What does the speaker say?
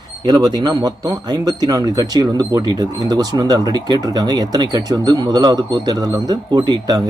இதில் பார்த்தீங்கன்னா மொத்தம் 54 கட்சிகள் வந்து போட்டியிட்டது. இந்த கொஸ்டின் வந்து ஆல்ரெடி கேட்டிருக்காங்க. எத்தனை கட்சி வந்து முதலாவது பொது தேர்தலில் வந்து போட்டியிட்டாங்க.